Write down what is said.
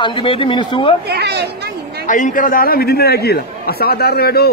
අන්තිමේදී මිනිස්සුව අයින් කරලා දාලා විඳින්න නෑ කියලා. අසාධාරණ වැඩ.